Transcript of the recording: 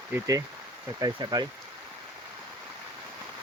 इथे सकाळी सकाळी.